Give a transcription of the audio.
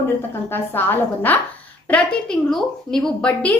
ಇರ್ತಕ್ಕಂಥ ಸಾಲವನ್ನ ಪ್ರತಿ ತಿಂಗಳು ನೀವು ಬಡ್ಡಿ.